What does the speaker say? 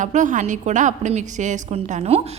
అప్పుడు హనీ కూడా అప్పుడు మిక్స్ చేసుకుంటాను.